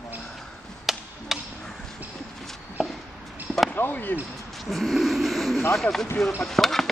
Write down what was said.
Vertrau ihm. Kraker sind für ihre Vertrauensvoll.